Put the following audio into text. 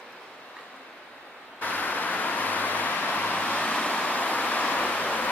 (no speech)